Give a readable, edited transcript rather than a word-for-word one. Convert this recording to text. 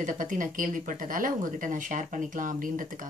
இதை பற்றி நான் கேள்விப்பட்டதால் உங்ககிட்ட நான் ஷேர் பண்ணிக்கலாம் அப்படின்றதுக்காக.